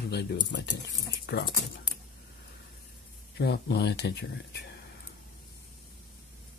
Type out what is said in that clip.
What did I do with my tension wrench? Dropped it. Dropped my tension wrench.